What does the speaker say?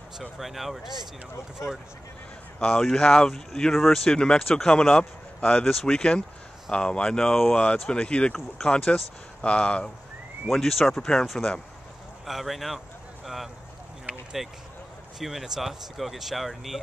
So for right now, we're just looking forward. You have University of New Mexico coming up this weekend. I know it's been a heated contest. When do you start preparing for them? Right now. We'll take a few minutes off to go get showered and eat.